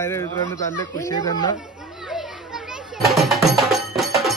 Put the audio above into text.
अरे मित्रांनो, चालले खुशी आहे त्यांना.